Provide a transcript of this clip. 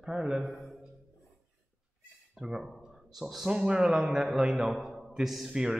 Parallel to the ground. So somewhere along that line now, this sphere